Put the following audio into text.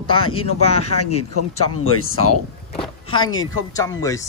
Toyota Innova 2016. 2016.